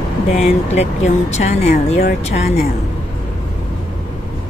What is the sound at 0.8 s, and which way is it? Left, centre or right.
Speech, left.